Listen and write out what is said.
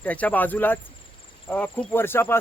त्याच्या बाजूलाच खूप वर्षापासून.